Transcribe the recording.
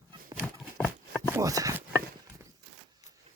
От.